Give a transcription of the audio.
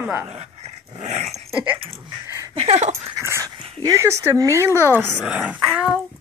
You're just a mean little ow.